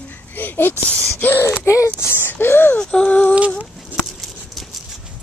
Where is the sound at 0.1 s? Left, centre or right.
Left.